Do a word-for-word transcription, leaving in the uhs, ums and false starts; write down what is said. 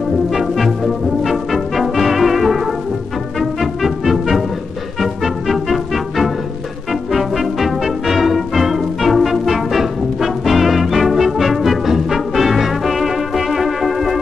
(no speech)